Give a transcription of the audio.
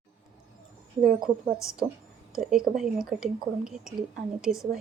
वेळ खूप वाचतो. तर एक बाही मी कटिंग करून घेतली आणि तीच बाही.